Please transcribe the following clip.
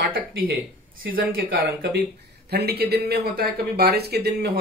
अटकती है सीजन के कारण, कभी ठंडी के दिन में होता है, कभी बारिश के दिन में।